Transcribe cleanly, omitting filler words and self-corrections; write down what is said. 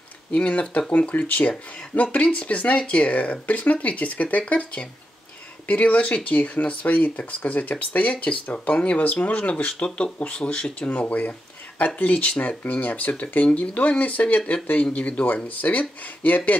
Именно в таком ключе. Ну, в принципе, знаете, присмотритесь к этой карте, переложите их на свои, так сказать, обстоятельства. Вполне возможно, вы что-то услышите новое. Отличное от меня. Все-таки индивидуальный совет – это индивидуальный совет. И опять